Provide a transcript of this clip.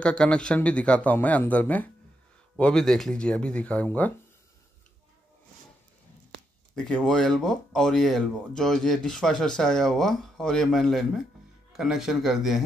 का कनेक्शन भी दिखाता हूँ मैं अंदर में, वो भी देख लीजिए, अभी दिखाऊंगा। देखिए वो एल्बो और ये एल्बो जो ये डिश वाशर से आया हुआ और ये मेन लाइन में कनेक्शन कर दिए हैं।